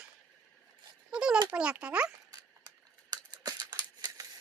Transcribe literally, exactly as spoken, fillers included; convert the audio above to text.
ಇದು ಇನ್ನೊಂದು ಪೋಣಿ ಹಾಕಿದಾಗ.